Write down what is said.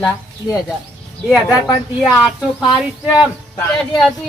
2000. 2000 પણ તી 800 ફારીશ છે એમ. જે હતું.